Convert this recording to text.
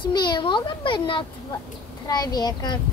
Змеи могут быть на траве, как